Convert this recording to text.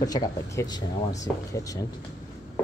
Go check out the kitchen. I want to see the kitchen.